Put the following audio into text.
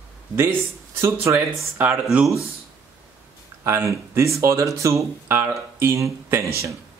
These two threads are loose and these other two are in tension.